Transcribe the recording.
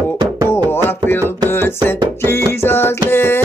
Oh, oh, I feel good. Said Jesus lives.